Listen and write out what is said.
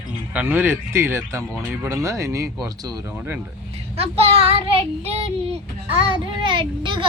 കണ്ണൂർ എത്തിയില്ല, എത്താൻ പോകണം. ഇവിടുന്ന് ഇനി കുറച്ച് ദൂരം കൂടെ ഉണ്ട്. അപ്പൊ ആ റെഡ്.